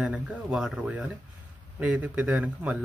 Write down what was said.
అయినాక వాటర్ పోయాలి. అయితే పెద్ద అయినాక మళ్ళీ.